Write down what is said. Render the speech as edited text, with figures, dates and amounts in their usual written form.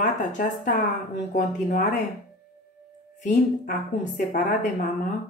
Aceasta în continuare? Fiind acum separat de mamă,